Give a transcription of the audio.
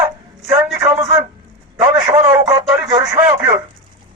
Sendikamızın danışman avukatları görüşme yapıyor.